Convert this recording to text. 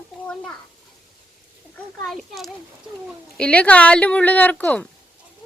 ഇല്ലേ കാലിന് മുള്ളു തറക്കും.